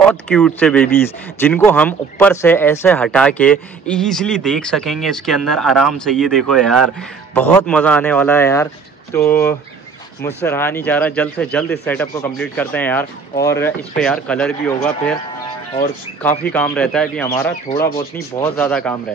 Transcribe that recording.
बहुत क्यूट से बेबीज़ जिनको हम ऊपर से ऐसे हटा के ईजिली देख सकेंगे इसके अंदर आराम से। ये देखो यार, बहुत मज़ा आने वाला है यार। तो मुझसे रहा नहीं जा रहा, जल्द से जल्द इस सेटअप को कंप्लीट करते हैं यार। और इस पे यार कलर भी होगा फिर, और काफ़ी काम रहता है अभी हमारा, थोड़ा बहुत नहीं बहुत ज़्यादा काम रहता है।